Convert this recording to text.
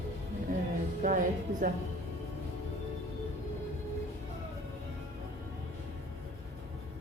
Evet, gayet güzel.